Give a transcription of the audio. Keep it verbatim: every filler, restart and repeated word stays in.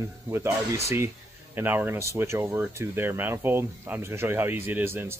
With the R B C, and now we're gonna switch over to their manifold. I'm just gonna show you how easy it is to install.